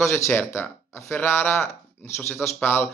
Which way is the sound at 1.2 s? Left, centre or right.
Left.